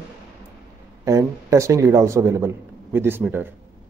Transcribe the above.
and testing lead also available with this meter.